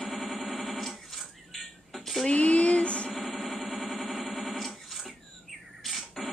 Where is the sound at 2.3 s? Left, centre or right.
Left.